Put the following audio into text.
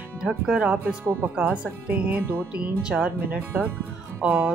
ढककर आप इसको पका सकते हैं 2, 3, 4 मिनट तक। और।